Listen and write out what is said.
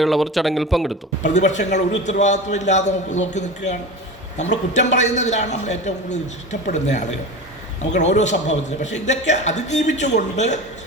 ഉള്ളവർ ചടങ്ങിൽ പങ്കെടുത്തു. പ്രതിപക്ഷങ്ങൾ ഒരു ഉത്തരവാദിത്വമില്ലാതെ നോക്കി നിൽക്കുകയാണ്. നമ്മൾ കുറ്റം പറയുന്നതിലാണ് നമ്മൾ ഏറ്റവും കൂടുതൽ ഇഷ്ടപ്പെടുന്ന ആളുകൾ നമുക്ക് ഓരോ സംഭവത്തിലും. പക്ഷേ ഇതൊക്കെ അതിജീവിച്ചുകൊണ്ട്.